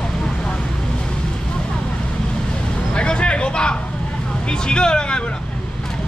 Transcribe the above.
来个这500，鱼翅个人爱无啦？